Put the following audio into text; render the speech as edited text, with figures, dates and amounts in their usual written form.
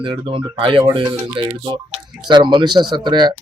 ಹಿಡಿದು ಒಂದು ಪಾಯ ಹೊಡೆಯೋದ್ರಿಂದ ಹಿಡಿದು ಸರ್, ಮನುಷ್ಯ ಸತ್ತರೆ.